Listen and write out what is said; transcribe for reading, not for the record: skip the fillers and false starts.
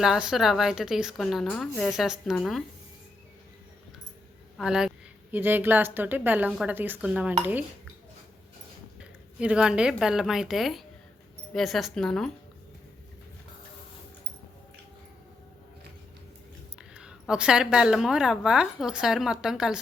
Glass రవ్వ అయితే తీసుకున్నాను, వేసేస్తున్నాను. అలాగే ఇదే గ్లాస్ తోటి బెల్లం కూడా తీసుకుందామండి. ఇదిగోండి బెల్లం అయితే వేసేస్తున్నాను. ఒకసారి బెల్లము రవ్వ ఒకసారి మొత్తం కలిసి.